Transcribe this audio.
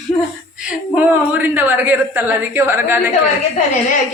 ಹ್ಞೂ, ಊರಿಂದ ಹೊರಗೆ ಇರುತ್ತಲ್ಲ, ಅದಕ್ಕೆ ಹೊರಗಾಲ. ಹೊರಗೆ ತಾನೇ.